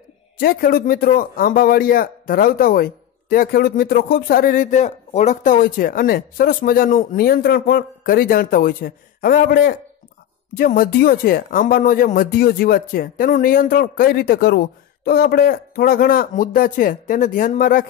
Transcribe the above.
જે ખેડૂત મિત્રો આંબાવાડિયા ધરાવતા હોય તે ખેડૂત મિત્રો ખૂબ સારી રીતે ઓળખતા હોય છે અને સરસ મજાનું નિયંત્રણ પણ કરી જાણતા હોય છે. હવે આપણે જે મધ્યો છે, આંબાનો જે મધ્યો જીવાત છે તેનું નિયંત્રણ કઈ રીતે કરવું, તો આપણે થોડા ઘણા મુદ્દા છે તેને ધ્યાનમાં રાખી.